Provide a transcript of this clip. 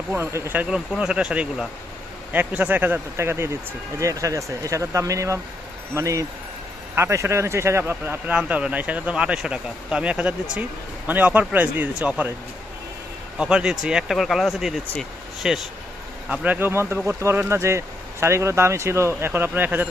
এই শাড়িগুলো 1500 টাকা শাড়িগুলো, এক পিস আছে 1000 টাকা দিয়ে দিচ্ছি। এই যে একটা শাড়ি আছে, এই শাড়ির দাম মিনিমাম মানে 2800 টাকা নিচে এই শাড়ি আপনারা আনতে পারবেন না। এই শাড়ির দাম 2800 টাকা, তো আমি 1000 দিচ্ছি, মানে অফার প্রাইস দিয়ে দিচ্ছি, অফার দিচ্ছি, একটা করে কালার আছে দিয়ে দিচ্ছি, শেষ। আপনারা কেউ মন্তব্য করতে পারবেন না যে শাড়িগুলোর দামই ছিল, এখন আপনারা 1000।